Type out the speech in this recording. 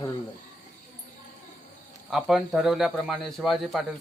ठरवलं आहे. आपण ठरवल्याप्रमाणे शिवाजी पाटील.